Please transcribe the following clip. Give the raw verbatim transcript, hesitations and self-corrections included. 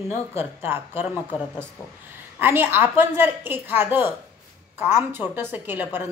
न करता कर्म करत असतो. आणि आपण जर एखादं काम छोटंसं केलं, परंतु.